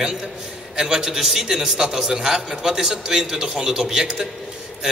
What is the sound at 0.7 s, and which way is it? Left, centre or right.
A man's voice, centre.